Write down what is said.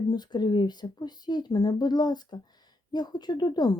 Скривився. Пустіть мене, будь ласка, я хочу додому.